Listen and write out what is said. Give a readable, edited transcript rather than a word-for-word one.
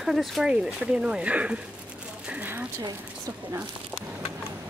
On the screen, it's really annoying. How to stop it now.